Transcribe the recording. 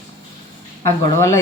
ఆ గొడవలో.